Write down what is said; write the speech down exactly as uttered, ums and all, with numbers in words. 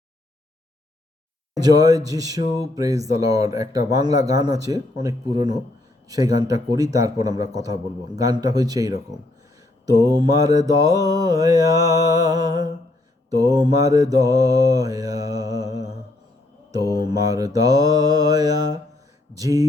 জয় যিশু, praise the Lord. একটা বাংলা গান আছে অনেক পুরনো, সেই গানটা করি, তারপর আমরা কথা বলবো। গানটা হয়েছে এইরকম: তোমার দয়া, তোমার দয়া, তোমার দয়া। জি।